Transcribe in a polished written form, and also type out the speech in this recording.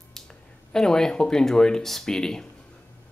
Anyway, hope you enjoyed Speedy.